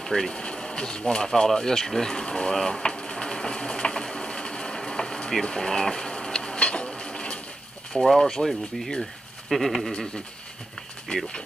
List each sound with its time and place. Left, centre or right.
0.0 s speech: centre
1.3 s a sound: centre
8.0 s goat: centre
8.3 s speech: centre
9.5 s goat: centre
11.1 s speech: left